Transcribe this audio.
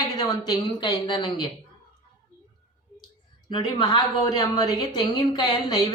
ಆಗಿದೆ ಒಂದು ತೆಂಗಿನಕಾಯಿಂದ ನನಗೆ. ನೋಡಿ, ಮಹಾಗೌರಿ ಅಮ್ಮರಿಗೆ ತೆಂಗಿನಕಾಯಲ್ಲಿ ನೈವೇದ್ಯ.